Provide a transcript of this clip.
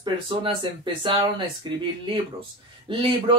Personas empezaron a escribir libros. Libros.